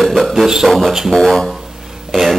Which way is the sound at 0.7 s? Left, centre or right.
Centre.